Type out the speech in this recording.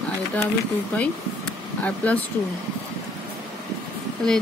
আর এটা হবে 2 পাই আর প্লাস 2। তাহলে।